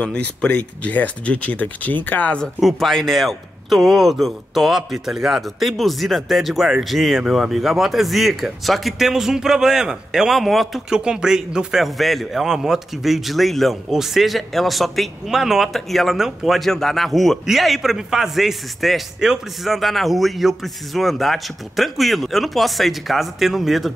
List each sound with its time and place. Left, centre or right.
0.0 s speech: centre
2.6 s a man's voice: centre
10.9 s a man's voice: centre